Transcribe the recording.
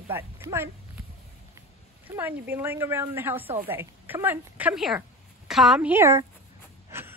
But come on. Come on, you've been laying around the house all day. Come on, come here. Come here.